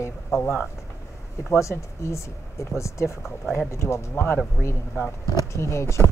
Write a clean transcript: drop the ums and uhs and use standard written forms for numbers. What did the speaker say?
A lot. It wasn't easy. It was difficult. I had to do a lot of reading about teenage